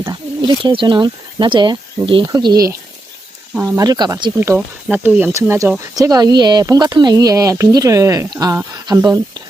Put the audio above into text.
이렇게 저는 낮에 여기 흙이 마를까봐 지금 또 낫또이 엄청나죠. 제가 위에 봄 같으면 위에 비닐을 한번